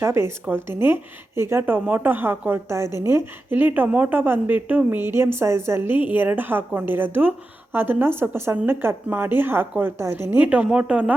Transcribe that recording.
ಬೇಯಿಸ್ಕೊಳ್ತೀನಿ. ಈಗ ಟೊಮೊಟೊ ಹಾಕ್ಕೊಳ್ತಾ ಇದ್ದೀನಿ. ಇಲ್ಲಿ ಟೊಮೊಟೊ ಬಂದುಬಿಟ್ಟು ಮೀಡಿಯಮ್ ಸೈಜಲ್ಲಿ 2 ಹಾಕ್ಕೊಂಡಿರೋದು. ಅದನ್ನು ಸ್ವಲ್ಪ ಸಣ್ಣ ಕಟ್ ಮಾಡಿ ಹಾಕ್ಕೊಳ್ತಾ ಇದ್ದೀನಿ. ಟೊಮೊಟೊನ.